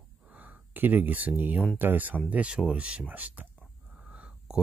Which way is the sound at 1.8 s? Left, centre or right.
Right.